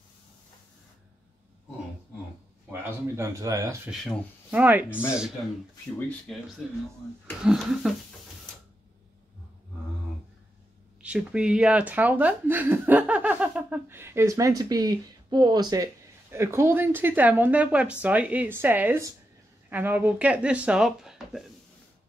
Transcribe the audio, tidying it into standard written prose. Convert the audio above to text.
Oh. Well, it hasn't been done today, that's for sure. Right. It may have been done a few weeks ago, certainly not. Oh. Should we tell them? It's meant to be, what was it? According to them on their website, it says, and I will get this up.